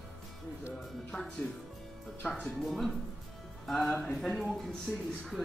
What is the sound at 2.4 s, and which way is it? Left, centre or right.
Speech, centre.